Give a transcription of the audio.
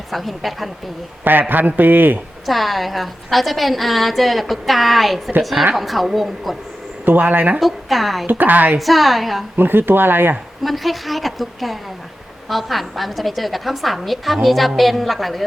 เสาหิน 8,000 ปี 8,000 ปี ใช่ค่ะ เราจะเป็นเจอกับตุ๊กกายสปีชีส์ของเขาวงกต ตัวอะไรนะ ตุ๊กกาย ตุ๊กกาย ใช่ค่ะ มันคือตัวอะไรอ่ะ มันคล้ายๆกับตุ๊กแกค่ะพอผ่านไปมันจะไปเจอกับถ้ำสามมิตรถ้ำนี้จะเป็นหลักๆเลย